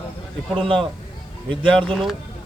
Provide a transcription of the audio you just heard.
ఇప్పుడున్న విద్యార్థులు.